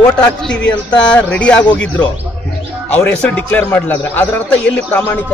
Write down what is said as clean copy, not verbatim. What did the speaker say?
Vote ಹಾಕ್ತೀವಿ ಅಂತ ready ಆಗೋಗಿದ್ರು, ಅವ್ರ ಹೆಸರು ಡಿಕ್ಲೇರ್ ಮಾಡಲಾದ್ರೆ ಅದರ ಅರ್ಥ ಎಲ್ಲಿ ಪ್ರಾಮಾಣಿಕ?